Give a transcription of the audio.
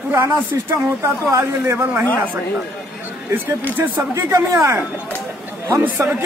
पुराना सिस्टम होता तो आज ये लेवल नहीं आ सकता। इसके पीछे सबकी कमियां हैं, हम सबकी।